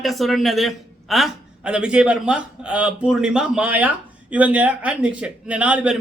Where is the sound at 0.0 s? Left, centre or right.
Centre.